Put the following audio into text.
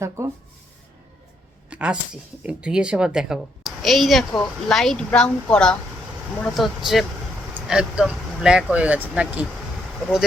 থাকো, আসছি, ধুয়ে এসে আবার দেখাবো। এই দেখো লাইট ব্রাউন করা, মনে তো হচ্ছে একদম ব্ল্যাক হয়ে গেছে নাকি রোদে।